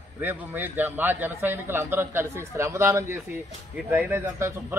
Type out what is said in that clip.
రేపు మా జన సైనికులు అందరం కలిసి శ్రమదానం చేసి ఈ డ్రైనేజ్ అంతా శుభ్రం.